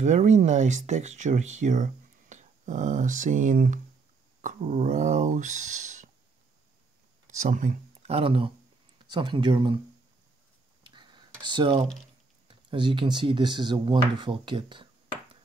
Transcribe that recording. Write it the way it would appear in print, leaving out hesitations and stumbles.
Very nice texture here, saying Kraus something, I don't know, something German. So as you can see, this is a wonderful kit.